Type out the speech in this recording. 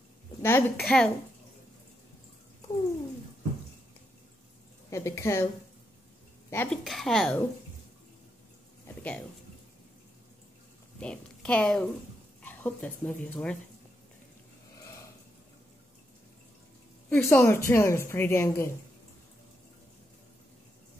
That'd be cool. Cool. That'd be cool. That'd be cool. That'd be cool. That'd be cool. I hope this movie is worth it. I saw the trailer, was pretty damn good.